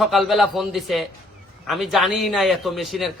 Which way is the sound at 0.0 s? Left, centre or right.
Centre.